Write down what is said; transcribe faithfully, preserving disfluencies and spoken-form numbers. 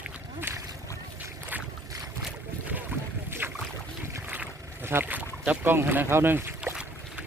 นะครับ จับกล้องให้นะเขาหนึ่ง.